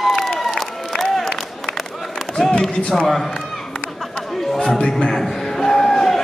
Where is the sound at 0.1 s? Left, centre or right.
Centre.